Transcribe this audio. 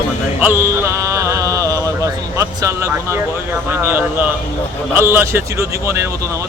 আল্লাহ, আমার মাসুম বাচ্চা আল্লাহ গুনার বয়স হয়নি আল্লাহ। আল্লাহ, সে চিরজীবনের মতন আমাদের।